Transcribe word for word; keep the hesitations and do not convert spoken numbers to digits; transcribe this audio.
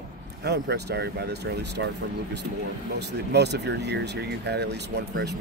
How impressed are you by this early start from Lucas Moore? Most of, the, most of your years here, you've had at least one freshman.